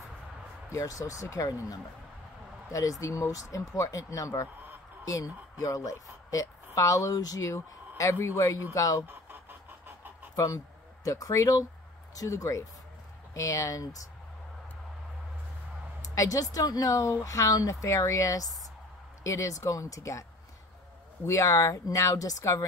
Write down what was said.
Your social security number. That is the most important number in your life. It follows you everywhere you go, from the cradle to the grave. And I just don't know how nefarious it is going to get. We are now discovering